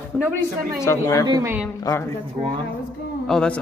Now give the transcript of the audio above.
Nobody's done Miami. South America. I'm doing Miami. All right. That's where I was born. Oh, that's.